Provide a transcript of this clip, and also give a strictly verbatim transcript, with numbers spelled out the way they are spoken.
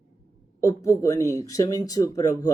ఒప్పుకొని క్షమించు ప్రభు.